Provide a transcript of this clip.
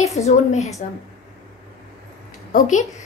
Safe zone में है सब। ओके।